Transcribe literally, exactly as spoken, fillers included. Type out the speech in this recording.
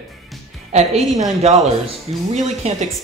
At eighty-nine dollars, you really can't expect